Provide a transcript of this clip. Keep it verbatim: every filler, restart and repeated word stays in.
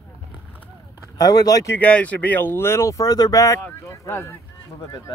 I would like you guys to be a little further back. Guys, move a bit back.